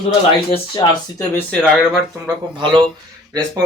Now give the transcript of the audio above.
বন্ধুরা, লাইট এসছে আরসিতে বেশি। এর আগের বার তোমরা খুব ভালো রেসপন্স।